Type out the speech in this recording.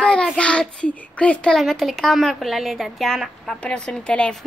Ragazzi, questa è la mia telecamera, quella lì da Diana, ma però sono i telefoni.